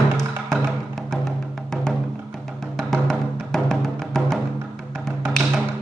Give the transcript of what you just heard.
(no speech)